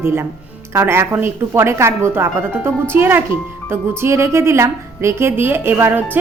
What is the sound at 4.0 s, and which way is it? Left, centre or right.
A woman's voice, right.